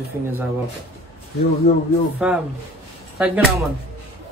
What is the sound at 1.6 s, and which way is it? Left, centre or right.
Speech, left.